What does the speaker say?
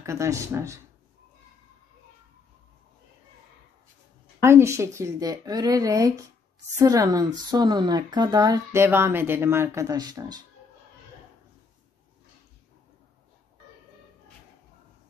Arkadaşlar. Aynı şekilde örerek sıranın sonuna kadar devam edelim arkadaşlar.